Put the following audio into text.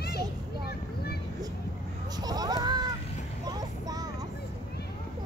Shake your booty. That was sus.